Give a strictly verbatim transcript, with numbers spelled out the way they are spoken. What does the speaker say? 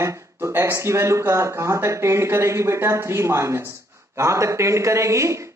तो x की value कहां तक टेंड करेगी बेटा, थ्री माइनस। कहां तक टेंड करेगी?